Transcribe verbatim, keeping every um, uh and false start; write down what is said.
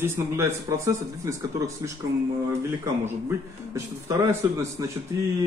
Здесь наблюдается процесс, длительность которых слишком велика может быть. Значит, вторая особенность, значит, и